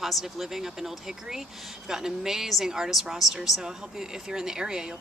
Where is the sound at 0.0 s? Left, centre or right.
Centre.